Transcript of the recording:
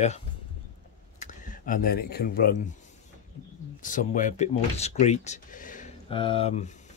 And then it can run somewhere a bit more discreet.